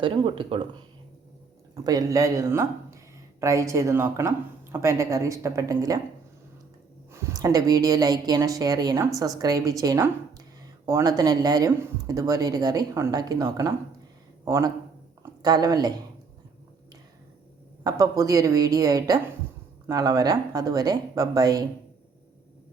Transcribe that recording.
കൂട്ടിക്കോളും. അപ്പോൾ എല്ലാവരും ഇതൊന്ന് ട്രൈ ചെയ്ത് നോക്കണം. അപ്പോൾ എന്റെ കറി ഇഷ്ടപ്പെട്ടെങ്കിൽ എന്റെ വീഡിയോ ലൈക്ക് ചെയ്യണം, ഷെയർ ചെയ്യണം, സബ്സ്ക്രൈബ് ചെയ്യണം. ഓണത്തിനെല്ലാവരും ഇതുപോലെ ഒരു കറി ഉണ്ടാക്കി നോക്കണം. ഓണക്കാലമല്ലേ. അപ്പോൾ പുതിയൊരു വീഡിയോ ആയിട്ട് നാളെ വരാം. അതുവരെ ബൈ.